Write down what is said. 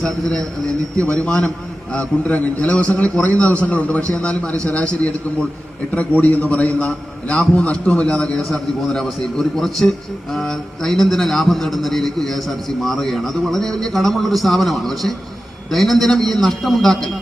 KSRTCയുടെ നിത്യ വരുമാനം കൊണ്ടുവരാൻ കഴിയും. ചില ദിവസങ്ങളിൽ കുറയുന്ന ദിവസങ്ങളുണ്ട്. പക്ഷേ എന്നാലും അത് ശരാശരി എടുക്കുമ്പോൾ 8.5 കോടി എന്ന് പറയുന്ന ലാഭവും നഷ്ടവുമില്ലാതെ KSRTC പോകുന്നൊരവസ്ഥയിൽ ഒരു കുറച്ച് ദൈനംദിന ലാഭം നേടുന്ന നിലയിലേക്ക് KSRTC മാറുകയാണ്. അത് വളരെ വലിയ കടമുള്ളൊരു സ്ഥാപനമാണ്. പക്ഷേ ദൈനംദിനം ഈ നഷ്ടമുണ്ടാക്കൽ.